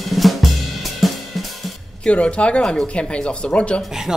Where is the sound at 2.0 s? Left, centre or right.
Left.